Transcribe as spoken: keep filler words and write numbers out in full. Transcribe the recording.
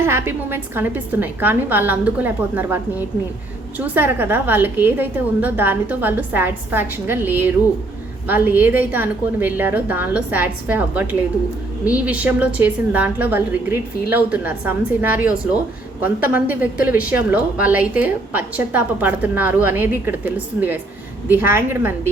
Happy moments కనిపిస్తున్నాయి, కానీ వాళ్ళు అందుకోలేకపోతున్నారు వాటిని. ఏంటిని చూసారు కదా, వాళ్ళకి ఏదైతే ఉందో దానితో వాళ్ళు సాటిస్ఫాక్షన్గా లేరు. వాళ్ళు ఏదైతే అనుకొని వెళ్ళారో దానిలో సాటిస్ఫై అవ్వట్లేదు. మీ విషయంలో చేసిన దాంట్లో వాళ్ళు రిగ్రెట్ ఫీల్ అవుతున్నారు. సమ్ సినారియోస్లో కొంతమంది వ్యక్తుల విషయంలో వాళ్ళైతే పశ్చాత్తాప పడుతున్నారు అనేది ఇక్కడ తెలుస్తుంది guys. The Hanged Man. The.